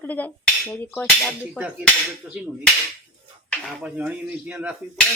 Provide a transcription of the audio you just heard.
નીકળી જાય. હજી કોશ દાબવી પડે. સીધા કિલો વગર તો શીનું નીકળે. આ પછી અણીની ધ્યાન રાખવી પડે.